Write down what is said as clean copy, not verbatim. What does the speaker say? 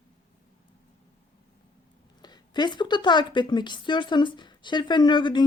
Facebook'ta takip etmek istiyorsanız Şerife'nin Örgü Dünyası.